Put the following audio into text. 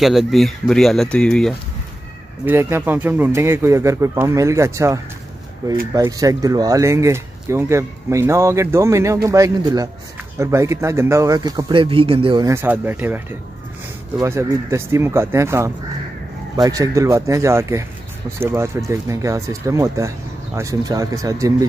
हालत भी बुरी हालत हुई हुई है। अभी देखते हैं पंप शम्प ढूंढेंगे कोई, अगर कोई पंप मिल गया अच्छा, कोई बाइक शाइक धुलवा लेंगे, क्योंकि महीना हो गया, 2 महीने हो गए बाइक नहीं धुला, और बाइक इतना गंदा हो गया कि कपड़े भी गंदे हो रहे हैं साथ बैठे बैठे। तो बस अभी दस्ती मुकाते हैं काम, बाइक शाइक धुलवाते हैं जाके, उसके बाद फिर देखते हैं क्या सिस्टम होता है। हाशिम शाह के साथ जिम भी।